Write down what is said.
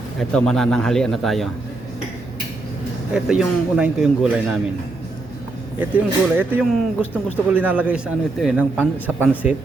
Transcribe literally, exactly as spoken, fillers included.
Ito, manananghalian na tayo. Ito yung unahin ko yung gulay namin. Ito yung gulay. Ito yung gustong gusto ko linalagay sa ano ito eh, ng pan, sa pansit.